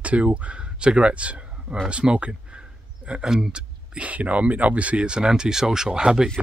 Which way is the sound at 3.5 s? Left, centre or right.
Right.